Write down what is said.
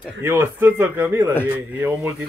E o stuță, o cămilă, e o multi.